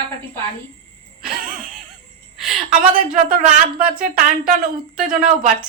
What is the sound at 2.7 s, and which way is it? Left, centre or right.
Speech, right.